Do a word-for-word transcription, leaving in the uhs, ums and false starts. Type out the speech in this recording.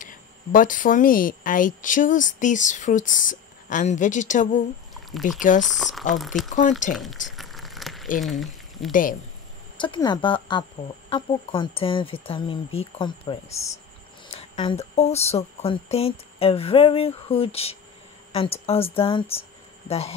But for me, I choose these fruits and vegetable because of the content in them. Talking about apple, apple contains vitamin B complex and also contains a very huge antioxidant that.